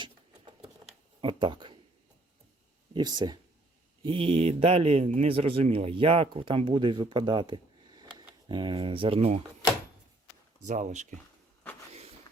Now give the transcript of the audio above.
Отак. І все. І далі не зрозуміло, як там буде випадати зерно, залишки.